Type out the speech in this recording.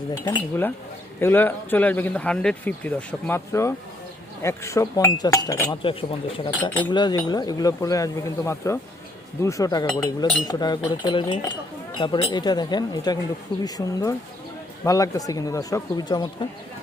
দেখেন এগুলা এগুলো চলে আসবে কিন্তু 150 দর্শক, মাত্র 150 টাকা, মাত্র 150 টাকা। আচ্ছা, এগুলো যেগুলো, এগুলো পরে আসবে কিন্তু মাত্র 200 টাকা করে, এগুলো 200 টাকা করে চলে আসবে। তারপরে এটা দেখেন, এটা কিন্তু খুবই সুন্দর, ভালো লাগতেছে কিন্তু দর্শক, খুবই চমৎকার।